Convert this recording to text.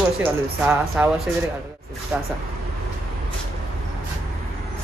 वर्ष घालवले, 6 वर्ष तरी घालवले असेल, 6-7.